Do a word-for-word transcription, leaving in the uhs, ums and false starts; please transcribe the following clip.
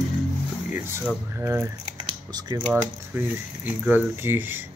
तो ये सब है। उसके बाद फिर ईगल की।